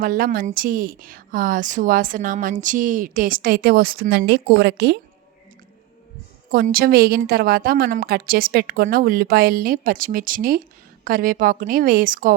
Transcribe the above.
వల్ల మంచి సువాసన, మంచి టేస్ట్ అయితే వస్తుందండి కూరకి. కొంచెం వేగిన తర్వాత మనం కట్ చేసి పెట్టుకున్న ఉల్లిపాయల్ని, పచ్చిమిర్చిని, కరివేపాకుని వేసుకోవాలి.